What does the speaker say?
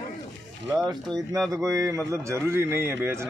Last तो इतना तो कोई मतलब जरूरी नहीं है बेचना।